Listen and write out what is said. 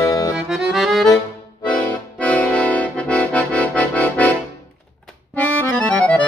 (no speech)